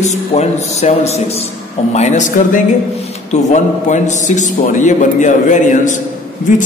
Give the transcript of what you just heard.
6.76 और माइनस कर देंगे तो 1.64, ये बन गया वेरिएंस which.